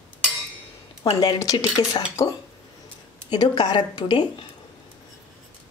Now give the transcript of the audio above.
ಒಂದೆರಡು ಚಿಟಿಕೆ ಸಾಕು. ಇದು ಖಾರದ ಪುಡಿ.